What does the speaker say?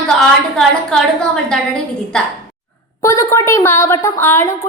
ஆண்டுகால கடுங்காவல் தண்டனை விதித்தார். புதுக்கோட்டை மாவட்டம் ஆலங்குடி.